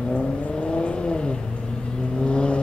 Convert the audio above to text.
(no speech)